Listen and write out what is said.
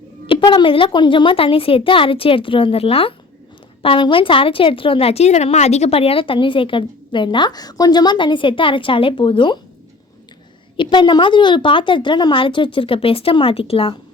இப்போ நம்ம இதில் கொஞ்சமாக தண்ணி சேர்த்து அரைச்சி எடுத்துகிட்டு வந்துடலாம். பாருங்க ஃப்ரெண்ட்ஸ், அரைச்சி எடுத்துகிட்டு வந்தாச்சு. இதில் நம்ம அதிகப்படியான தண்ணி சேர்க்க வேண்டாம், கொஞ்சமாக தண்ணி சேர்த்து அரைச்சாலே போதும். இப்போ இந்த மாதிரி ஒரு பாத்திரத்தில் நம்ம அரைச்சி வச்சுருக்க பேஸ்ட்டை மாற்றிக்கலாம்.